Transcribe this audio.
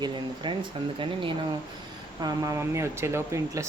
మిగిలింది ఫ్రెండ్స్. అందుకని నేను మా మమ్మీ వచ్చేలోపు ఇంట్లో.